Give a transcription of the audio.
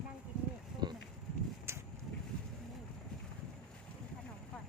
นั่งกินนี่ กินนี่ กินขนมก่อน